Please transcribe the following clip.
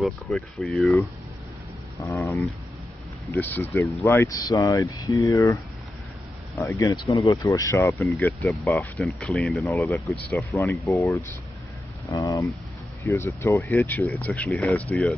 Real quick for you. This is the right side here. Again, it's going to go through a shop and get buffed and cleaned and all of that good stuff. Running boards. Here's a tow hitch. It actually has the